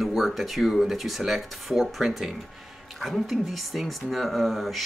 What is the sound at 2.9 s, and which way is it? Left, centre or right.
Speech, centre.